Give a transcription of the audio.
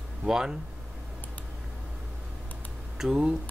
1, 2.